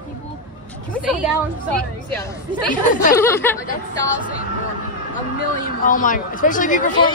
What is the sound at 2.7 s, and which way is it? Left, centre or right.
Speech, left.